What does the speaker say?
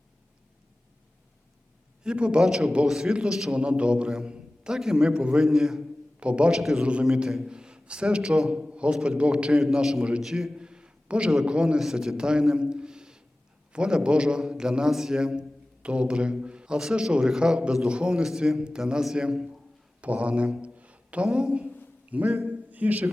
І побачив Бог світло, що воно добре. Так і ми повинні побачити і зрозуміти все, що Господь Бог чинить в нашому житті, Божі ікони, святі тайни, воля Божа для нас є добре, а все, що в гріхах, бездуховності, для нас є погане. Тому ми інших.